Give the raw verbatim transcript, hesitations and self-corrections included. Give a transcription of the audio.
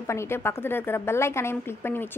பண்ணிவிட்டு பக்கத்தில் இருக்கிற பெல் ஐக்கானையும் கிளிக் பண்ணி வச்சு.